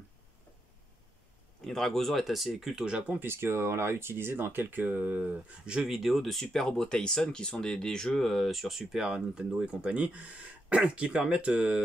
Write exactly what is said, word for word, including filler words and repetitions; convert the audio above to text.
Et Dragosaur est assez culte au Japon puisqu'on l'a réutilisé dans quelques jeux vidéo de Super Robot Taisen qui sont des, des jeux sur Super Nintendo et compagnie qui permettent.